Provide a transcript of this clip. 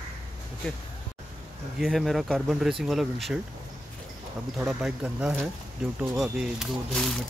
Okay, ये है मेरा कार्बन रेसिंग वाला विंडशील्ड। अभी थोड़ा बाइक गंदा है ड्यू टू अभी धूल।